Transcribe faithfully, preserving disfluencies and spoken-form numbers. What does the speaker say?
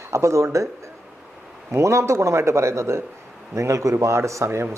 അപ്പോൾ അതുകൊണ്ട് മൂന്നാമത്തെ ഗുണമായിട്ട് പറയുന്നത്, നിങ്ങൾക്കൊരുപാട് സമയം.